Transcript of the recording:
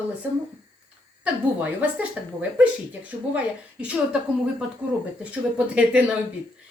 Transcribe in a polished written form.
Ну, так буває. У вас теж так буває. Пишіть, якщо буває, і що ви в такому випадку робите, що ви подаєте на обід.